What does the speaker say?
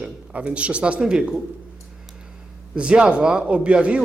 a więc w XVI wieku, zjawa objawiła